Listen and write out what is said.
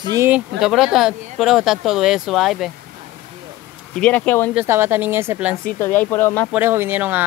Sí, entonces por eso está todo eso, ay, ve. Y vieras qué bonito estaba también ese plancito de ahí, más por eso vinieron.